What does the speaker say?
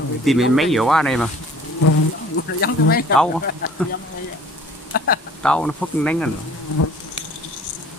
Tìm mấy mấy nhiều quá này mà. Tao. Tao nó phức đánh rồi.